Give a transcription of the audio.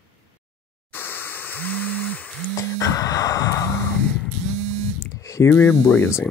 Heavy breathing.